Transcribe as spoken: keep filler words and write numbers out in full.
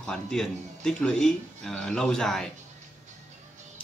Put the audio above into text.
Khoản tiền tích lũy uh, lâu dài.